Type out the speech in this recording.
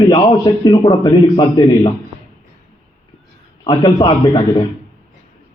ಯಾವ ಶಕ್ತಿನೂ ಕೂಡ ತಡೀಲಿಕ್ಕೆ ಸಾಧ್ಯನೇ ಇಲ್ಲ. ಆ ಕೆಲಸ ಆಗಬೇಕಾಗಿದೆ.